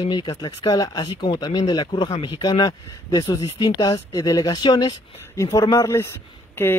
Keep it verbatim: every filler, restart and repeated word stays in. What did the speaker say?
Médicas Tlaxcala, así como también de la Cruz Roja Mexicana de sus distintas eh, delegaciones. Informarles que